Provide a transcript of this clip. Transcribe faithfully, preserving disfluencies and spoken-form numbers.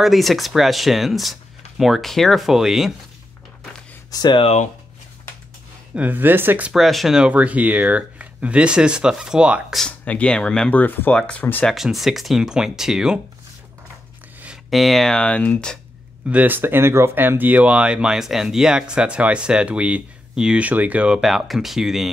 These expressions more carefully. So this expression over here, this is the flux. Again, remember flux from section sixteen point two. And this, the integral of m dy minus n dx, that's how I said we usually go about computing.